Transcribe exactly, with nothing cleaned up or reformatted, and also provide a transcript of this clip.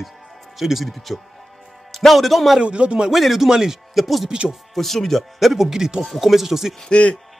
So you see the picture. Now they don't marry, they don't do marriage. When they do marriage, they post the picture for social media. Let people get the talk for comment section say, hey.